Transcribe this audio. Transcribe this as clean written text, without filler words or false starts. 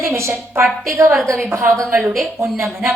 Mission പട്ടികവർഗ വിഭാഗങ്ങളുടെ ഉന്നമനം.